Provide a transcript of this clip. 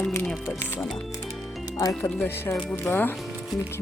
Kombin yaparız sana. Arkadaşlar, bu da Mickey.